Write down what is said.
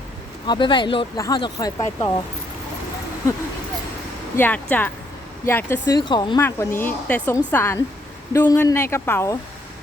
เอาไปไว้รถแล้วเราจะคอยไปต่อ อยากจะซื้อของมากกว่านี้ แต่สงสารดูเงินในกระเป๋า